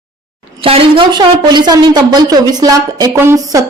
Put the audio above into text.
चाळीसगाव शहर पोलिसांनी तब्बल 24,69.